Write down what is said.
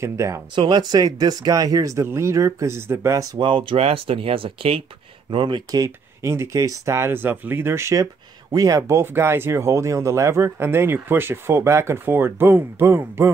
Down. So let's say this guy here is the leader because he's the best well dressed and he has a cape. Normally cape indicates status of leadership. We have both guys here holding on the lever, and then you push it back and forward, boom, boom, boom.